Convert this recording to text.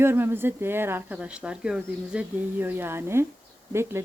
Görmemize değer arkadaşlar. Gördüğümüze değiyor yani. Bekle.